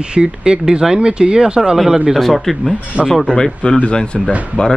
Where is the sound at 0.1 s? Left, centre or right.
Right.